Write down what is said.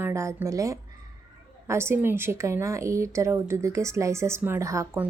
ಮಾಡಾದಮೇಲೆ ಹಸಿಮೆಣ್ಸಿಕಾಯಿನ ಈ ಥರ ಉದ್ದುದ್ದಕ್ಕೆ ಸ್ಲೈಸಸ್ ಮಾಡಿ ಹಾಕ್ಕೊಂಡು.